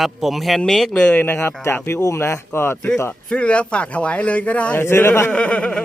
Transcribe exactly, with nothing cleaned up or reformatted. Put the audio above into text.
ครับผม handmade เลยนะครับ จากพี่อุ้มนะ ก็ติดต่อ ซื้อแล้วฝากถวายเลยก็ได้ เออซื้อแล้วฝาก